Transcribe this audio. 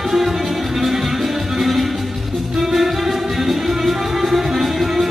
(no speech)